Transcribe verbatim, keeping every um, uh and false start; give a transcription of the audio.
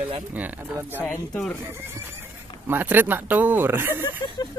Ya. Sentur. Mak Crit mak tur.